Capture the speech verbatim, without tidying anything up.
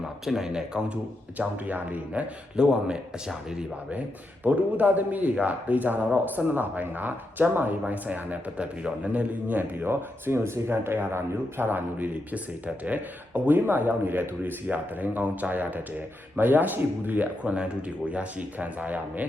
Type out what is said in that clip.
မှာဖြစ်နိုင်တဲ့ကောင်းကျိုးအကြောင်းတရားလေးနဲ့လုပ်ရမယ့်အရာလေးတွေပါပဲ။ဗုဒ္ဓဦးသားသမီးတွေကတေချာတော့ဆယ့်နှစ်လပိုင်းကကျန်းမာရေးပိုင်းဆိုင်ရာနဲ့ပတ်သက်ပြီးတော့နည်းနည်းလေးညံ့ပြီးတော့ဆေးရုံဆေးခန်းတက်ရတာမျိုးဖျားတာမျိုးလေးတွေဖြစ်စေတတ်တယ်။အဝေးမှာရောက်နေတဲ့သူတွေဆီကသတင်းကောင်းကြားရတတ်တယ်။မရရှိဘူးသေးတဲ့အခွင့်အလမ်းတွေကိုရရှိခံစားရမယ်။